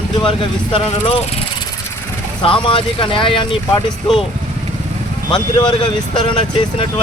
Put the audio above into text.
మంత్రివర్గ విస్తరణలో సామాజిక న్యాయాన్ని పాటిస్తూ మంత్రివర్గ విస్తరణ చేసినటువంటి.